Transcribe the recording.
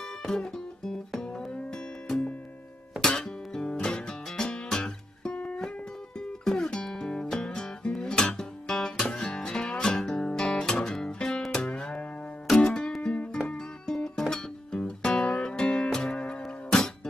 (no speech)